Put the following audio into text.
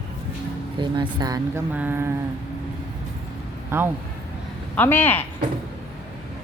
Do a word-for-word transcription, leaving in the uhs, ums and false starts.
เคยมาศาลก็มา เอา เอาแม่